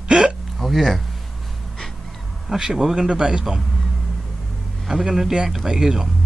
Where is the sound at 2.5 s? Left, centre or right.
Centre.